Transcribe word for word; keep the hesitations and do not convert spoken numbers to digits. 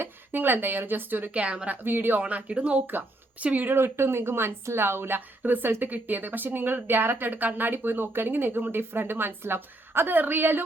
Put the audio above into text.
നിങ്ങൾ എന്താ ചെയ്യുക, ജസ്റ്റ് ഒരു camera video on ആക്കിയിട്ട് നോക്കുക. പക്ഷെ വീഡിയോ ഒട്ടും നിങ്ങൾക്ക് മനസ്സിലാവൂല റിസൾട്ട് കിട്ടിയത്. പക്ഷെ നിങ്ങൾ ഡയറക്റ്റ് ആയിട്ട് കണ്ണാടി പോയി നോക്കുകയാണെങ്കിൽ നിങ്ങൾക്ക് ഡിഫറെന്റ് മനസ്സിലാവും. അത് റിയലും.